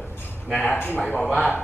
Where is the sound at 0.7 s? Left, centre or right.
Left.